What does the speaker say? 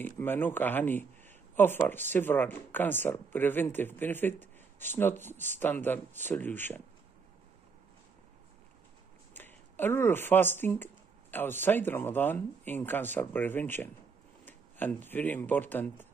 Manuka honey offer several cancer preventive benefits, it's not standard solution. A role of fasting outside Ramadan in cancer prevention, and very important.